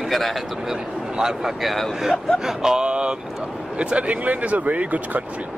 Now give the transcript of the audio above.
करा है, तुमने मार खा के आया उधर। It's that England is a very good country.